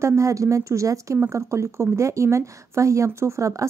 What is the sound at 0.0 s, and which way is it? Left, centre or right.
A woman's voice, right.